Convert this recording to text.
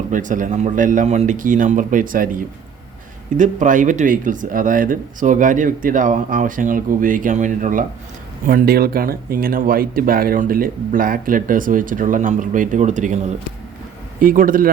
Plates അല്ലേ, നമ്മളുടെ എല്ലാം വണ്ടിക്ക് ഈ നമ്പർ പ്ലേറ്റ്സ് ആയിരിക്കും. ഇത് പ്രൈവറ്റ് വെഹിക്കിൾസ്, അതായത് സ്വകാര്യ വ്യക്തിയുടെ ആവശ്യങ്ങൾക്ക് ഉപയോഗിക്കാൻ വേണ്ടിയിട്ടുള്ള വണ്ടികൾക്കാണ് ഇങ്ങനെ വൈറ്റ് ബാക്ക്ഗ്രൗണ്ടിൽ ബ്ലാക്ക് ലെറ്റേഴ്സ് വെച്ചിട്ടുള്ള നമ്പർ പ്ലേറ്റ് കൊടുത്തിരിക്കുന്നത്. ഈ കൂട്ടത്തിൽ.